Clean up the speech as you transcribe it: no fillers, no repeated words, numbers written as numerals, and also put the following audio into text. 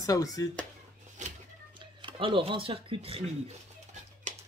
Ça aussi. Alors, en charcuterie.